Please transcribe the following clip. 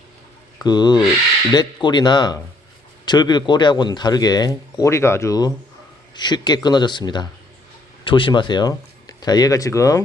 그 렛 꼬리나 절빌 꼬리하고는 다르게 꼬리가 아주 쉽게 끊어졌습니다. 조심하세요. 자, 얘가 지금.